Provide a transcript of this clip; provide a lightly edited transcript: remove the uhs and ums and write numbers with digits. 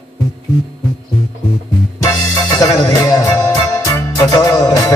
Esta melodía, con todo el respeto.